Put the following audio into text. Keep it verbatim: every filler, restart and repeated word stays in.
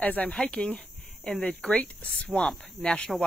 As I'm hiking in the Great Swamp National